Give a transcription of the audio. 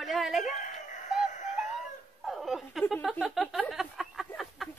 Alexa.